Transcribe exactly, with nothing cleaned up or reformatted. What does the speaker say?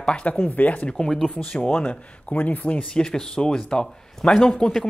Parte da conversa, de como o ídolo funciona, como ele influencia as pessoas e tal. Mas não tem como.